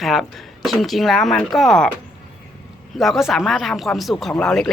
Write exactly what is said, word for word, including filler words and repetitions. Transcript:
ครับ จริงๆแล้วมันก็ เราก็สามารถทำความสุขของเราเล็ก